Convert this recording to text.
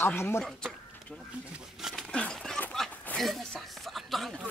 अब हमर।